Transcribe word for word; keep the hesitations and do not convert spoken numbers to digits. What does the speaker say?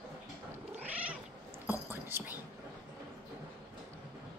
Oh, goodness me.